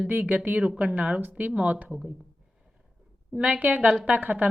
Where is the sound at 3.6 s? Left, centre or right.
Right.